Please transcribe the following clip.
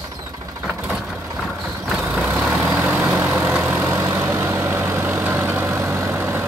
(no speech)